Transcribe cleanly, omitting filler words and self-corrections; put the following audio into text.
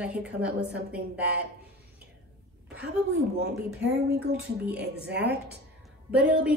I could come up with something that probably won't be periwinkle to be exact, but it'll be